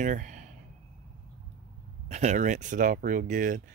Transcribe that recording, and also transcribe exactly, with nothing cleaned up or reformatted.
Rinse it off real good.